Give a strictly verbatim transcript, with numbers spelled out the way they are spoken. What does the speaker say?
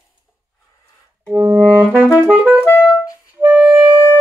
(no speech)